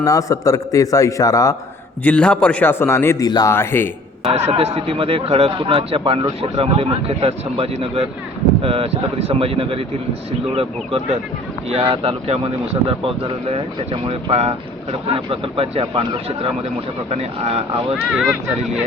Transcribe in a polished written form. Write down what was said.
सतर्कतेचा इशारा जिल्हा प्रशासनाने दिला आहे. सद्यस्थितीमध्ये खडकपूर्णाच्या पाणलोट क्षेत्रामध्ये मुख्यतः संभाजीनगर, छत्रपती संभाजीनगर येथील सिल्लोड, भोकरदन या तालुक्यामध्ये मुसळधार पाऊस झालेला आहे. त्याच्यामुळे खडकपूर्णा प्रकल्पाच्या पाणलोट क्षेत्रामध्ये मोठ्या प्रकारे आवक येवक झालेली आहे.